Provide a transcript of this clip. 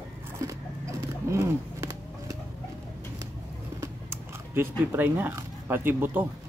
Crispy fry nga, pati buto.